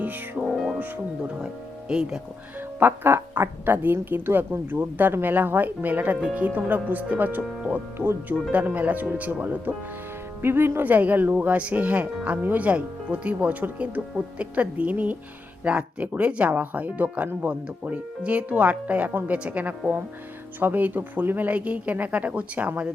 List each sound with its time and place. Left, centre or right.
0.0 s speech: right
0.4 s music: centre
1.9 s speech: centre
2.7 s speech: right
10.4 s speech: right
21.5 s speech: right